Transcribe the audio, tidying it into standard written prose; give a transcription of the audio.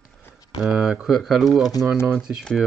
Kalou auf 99 für